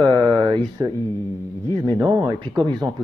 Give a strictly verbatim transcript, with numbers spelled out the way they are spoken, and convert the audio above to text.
Euh, ils, se, ils disent mais non, et puis comme ils ont